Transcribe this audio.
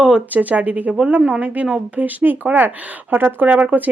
হচ্ছে চারিদিকে। বললাম না অনেকদিন অভ্যেস নেই করার, হঠাৎ করে আবার করছি।